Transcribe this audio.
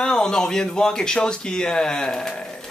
On vient de voir quelque chose qui,